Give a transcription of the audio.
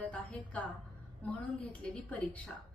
आहेत का म्हणून घेतलेली परीक्षा.